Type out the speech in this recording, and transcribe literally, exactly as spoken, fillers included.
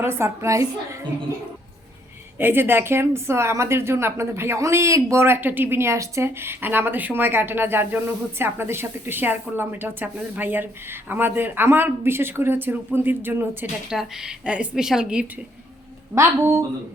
Surprise. এই যে দেখেন, সো আমাদের জন্য আপনাদের ভাইয়া অনেক বড় একটা টিভি নিয়ে আসছে অ্যান্ড আমাদের সময় কাটে না, যার জন্য হচ্ছে আপনাদের সাথে একটু শেয়ার করলাম। এটা হচ্ছে আপনাদের ভাইয়ার, আমাদের, আমার বিশেষ করে হচ্ছে রূপন্তীর জন্য হচ্ছে এটা একটা স্পেশাল গিফট। বাবু।